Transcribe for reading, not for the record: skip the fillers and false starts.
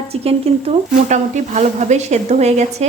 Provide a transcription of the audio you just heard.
Chicken কিন্তু মোটামুটি ভালোভাবে সেদ্ধ হয়ে গেছে।